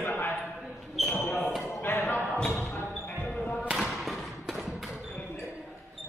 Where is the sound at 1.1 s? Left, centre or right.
Left.